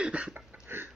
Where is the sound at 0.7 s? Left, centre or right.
Right.